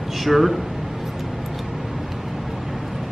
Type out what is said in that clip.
Sure.